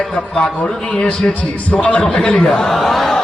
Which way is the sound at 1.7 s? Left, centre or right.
Left.